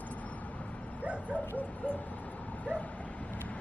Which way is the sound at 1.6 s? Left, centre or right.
Left.